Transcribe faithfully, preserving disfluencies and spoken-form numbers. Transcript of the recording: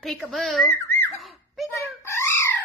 Peekaboo. Peekaboo.